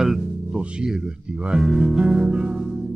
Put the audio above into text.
Alto cielo estival.